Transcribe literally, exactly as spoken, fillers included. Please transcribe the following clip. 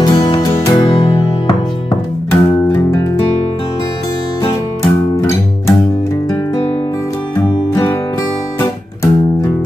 (no speech)